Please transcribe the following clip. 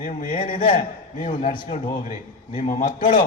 ನಿಮ್ಮ ಏನಿದೆ ನೀವು ನಡ್ಸ್ಕೊಂಡು ಹೋಗ್ರಿ. ನಿಮ್ಮ ಮಕ್ಕಳು.